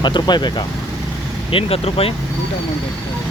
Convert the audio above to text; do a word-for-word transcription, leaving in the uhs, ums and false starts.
ಹತ್ತು ರೂಪಾಯಿ ಬೇಕಾ? ಏನಕ್ಕೆ ಹತ್ತು ರೂಪಾಯಿ? ಊಟ ಮಾಡ್ಬೇಕು.